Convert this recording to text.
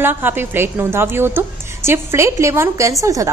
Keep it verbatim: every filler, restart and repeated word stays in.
લાખ આપી ફ્લેટ નોંધાવ્યો હતો, જે ફ્લેટ લેવાનું કેન્સલ થતા.